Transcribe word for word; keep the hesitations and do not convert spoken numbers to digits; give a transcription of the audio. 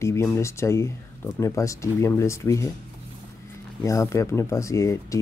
T V M list चाहिए, तो अपने पास T V M list भी है। यहाँ पे अपने पास ये टी।